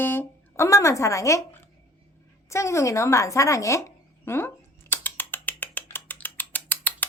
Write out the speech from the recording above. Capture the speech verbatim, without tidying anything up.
엄마만 사랑해? 청이송이는 엄마 안 사랑해? 응?